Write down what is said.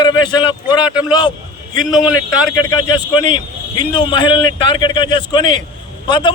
రిజర్వేషన్ల పోరాటంలో హిందువుల్ని టార్గెట్గా చేసుకొని, హిందూ మహిళల్ని టార్గెట్గా చేసుకొని.